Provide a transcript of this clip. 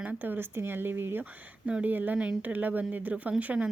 ತೋರಿಸ್ತೀನಿ ಅಲ್ಲಿ ವಿಡಿಯೋ. ನೋಡಿ, ಎಲ್ಲ ನೆಂಟರೆಲ್ಲ ಬಂದಿದ್ದರು ಫಂಕ್ಷನ್.